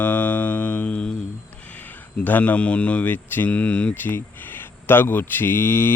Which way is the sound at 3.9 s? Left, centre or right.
Left.